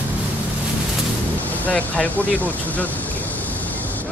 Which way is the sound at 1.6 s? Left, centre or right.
Centre.